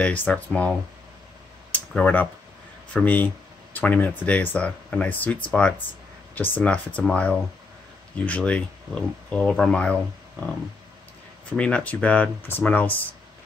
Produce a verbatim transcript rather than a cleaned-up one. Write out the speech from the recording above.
Start small, grow it up. For me, twenty minutes a day is a, a nice sweet spot. It's just enough. It's a mile, usually a little, a little over a mile. Um, for me, not too bad. For someone else,